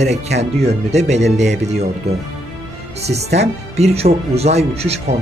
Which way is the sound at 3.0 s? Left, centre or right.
Right.